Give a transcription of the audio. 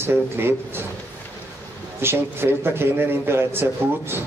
Lebt. Die Schenkenfeldner kennen ihn bereits sehr gut.